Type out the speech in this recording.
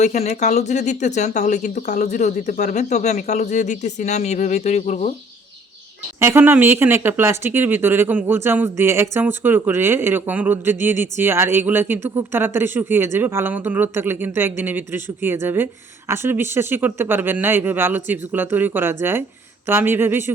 এখানে কালো জিরে দিতে চান তাহলে কিন্তু কালো জিরেও দিতে পারবেন, তবে আমি কালো জিরে দিতেছি না, আমি এভাবেই তৈরি করব। এখন আমি এখানে একটা প্লাস্টিকের ভিতরে এরকম গোল চামচ দিয়ে এক চামচ করে করে এরকম রোদ্রে দিয়ে দিচ্ছি। আর এগুলা কিন্তু খুব তাড়াতাড়ি শুকিয়ে যাবে, ভালো মতন রোদ থাকলে কিন্তু একদিনের ভিতরে শুকিয়ে যাবে। আসলে বিশ্বাসই করতে পারবেন না এইভাবে আলু চিপসগুলো তৈরি করা যায়। তো আমি এভাবেই।